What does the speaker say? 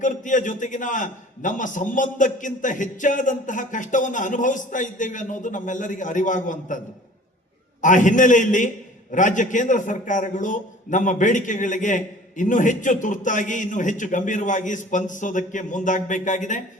ಪ್ರಕೃತಿಯ ಜೊತೆಗಿನ ನಮ್ಮ ಸಂಬಂಧಕ್ಕಿಂತ ಹೆಚ್ಚಾದಂತಹ ಕಷ್ಟವನ್ನು ಅನುಭವಿಸ್ತಾ ಇದ್ದೇವೆ ಅನ್ನೋದು ನಮ್ಮೆಲ್ಲರಿಗೆ ಅರಿವಾಗುವಂಥದ್ದು. ಆ ಹಿನ್ನೆಲೆಯಲ್ಲಿ ರಾಜ್ಯ ಕೇಂದ್ರ ಸರ್ಕಾರಗಳು ನಮ್ಮ ಬೇಡಿಕೆಗಳಿಗೆ ಇನ್ನೂ ಹೆಚ್ಚು ತುರ್ತಾಗಿ, ಇನ್ನೂ ಹೆಚ್ಚು ಗಂಭೀರವಾಗಿ ಸ್ಪಂದಿಸೋದಕ್ಕೆ ಮುಂದಾಗಬೇಕಾಗಿದೆ.